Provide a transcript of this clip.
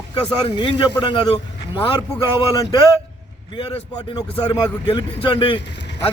ఒక్కసారి నేను చెప్పడం కాదు, మార్పు కావాలంటే బీఆర్ఎస్ పార్టీని ఒకసారి మాకు గెలిపించండి.